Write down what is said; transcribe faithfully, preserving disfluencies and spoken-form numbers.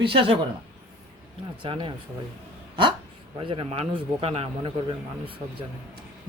বিশ্বাসও করে না। না, জানে সবাই। হ্যাঁ, সবাই জানে, মানুষ বোকা না, মনে করবেন মানুষ সব জানে।